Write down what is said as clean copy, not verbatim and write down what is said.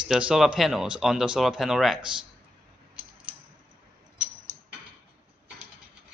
The solar panels on the solar panel racks.